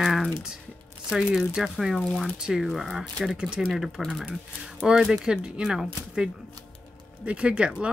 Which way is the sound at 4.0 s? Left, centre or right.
Centre.